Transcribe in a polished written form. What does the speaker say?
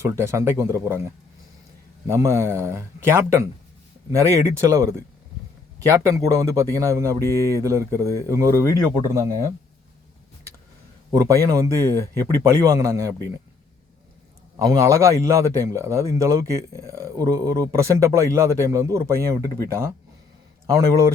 சொல்லிட்டேன், சண்டைக்கு வந்துட போகிறாங்க. நம்ம கேப்டன் நிறைய எடிட்ஸ் எல்லாம் வருது. கேப்டன் கூட வந்து பார்த்திங்கன்னா இவங்க அப்படியே இதில் இருக்கிறது. இவங்க ஒரு வீடியோ போட்டிருந்தாங்க, ஒரு பையனை வந்து எப்படி பழி வாங்கினாங்க அப்படின்னு. அவங்க அழகாக இல்லாத டைமில், அதாவது இந்த அளவுக்கு ஒரு ஒரு ப்ரெசன்டபுளாக இல்லாத டைமில் வந்து ஒரு பையன் விட்டுட்டு போயிட்டான். அவனை இவ்வளோ வருஷம்.